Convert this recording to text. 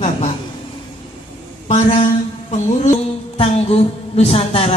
Bapak, para pengurus Tangguh Nusantara.